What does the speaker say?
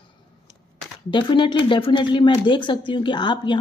Definitely मैं देख सकती हूँ कि आप यहाँ।